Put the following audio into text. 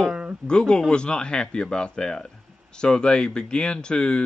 Google was not happy about that. So they began to